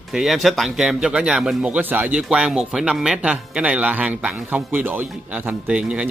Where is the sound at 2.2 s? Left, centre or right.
Centre.